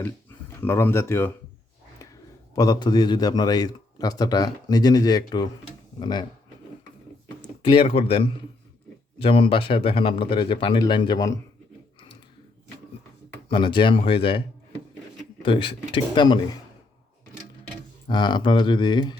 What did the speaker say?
নরম জাতীয় পদার্থ দিয়ে যদি আপনারা এই রাস্তাটা নিজে নিজে একটু মানে ক্লিয়ার করে দেন, যেমন বাসায় দেখেন আপনাদের এই যে পানির লাইন যেমন মানে জ্যাম হয়ে যায়, তো ঠিক তেমনই আপনারা যদি।